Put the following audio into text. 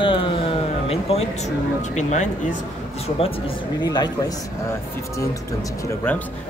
Main point to keep in mind is this robot is really lightweight, 15 to 20 kilograms.